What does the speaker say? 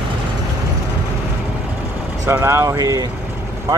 So now he